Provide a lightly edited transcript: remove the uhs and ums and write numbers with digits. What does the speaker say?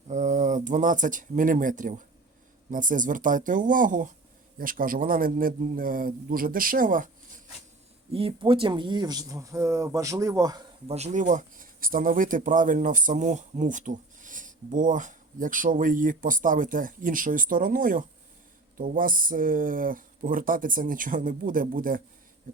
12 мм. На це звертайте увагу. Я ж кажу, вона не дуже дешева. І потім її важливо встановити правильно в саму муфту. Бо якщо ви її поставите іншою стороною, то у вас повертатися нічого не буде, буде.